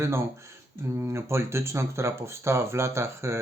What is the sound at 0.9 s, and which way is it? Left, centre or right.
Speech, right.